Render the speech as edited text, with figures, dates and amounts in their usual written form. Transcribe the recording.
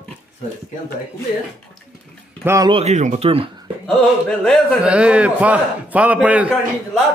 Só esquentar e comer. Dá um alô aqui, João, pra turma. Ô, beleza, gente? Ei, fala pra ele. Carninha de lata.